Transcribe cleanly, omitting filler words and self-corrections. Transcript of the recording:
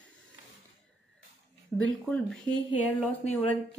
बिल्कुल भी hair loss नहीं हो रहा।